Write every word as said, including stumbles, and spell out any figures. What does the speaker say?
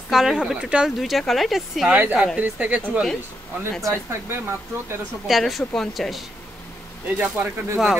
Colour হবে total দুইটা colour. এটা সাইজ আটত্রিশ থেকে চুয়াল্লিশ। অনলি প্রাইস থাকবে মাত্র তেরোশো তেরোশো পঞ্চাশ। এই যে আপু আরেকটা ড্রেস।